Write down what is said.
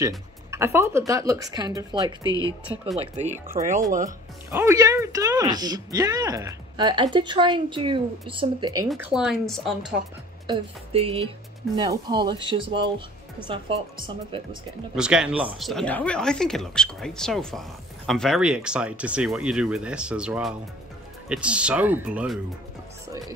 I thought that that looks kind of like the tip of like the Crayola. Oh yeah, it does. Pattern. Yeah. I did try and do some of the ink lines on top of the nail polish as well, because I thought some of it was getting a bit Was getting lost. Yeah. No, I think it looks great so far. I'm very excited to see what you do with this as well. It's so blue. Let's see.